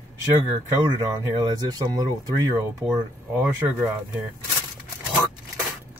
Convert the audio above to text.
Sugar coated on here as if some little 3-year-old poured all her sugar out in here.